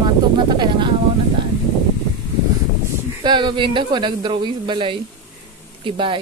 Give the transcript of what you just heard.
Matog na ta kay nangaawaw na ta. Sa gabinda ko nag-drawing sa balay. Okay, bye.